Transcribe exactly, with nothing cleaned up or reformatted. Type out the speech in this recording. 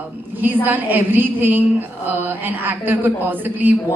He's done everything uh, an actor could possibly want.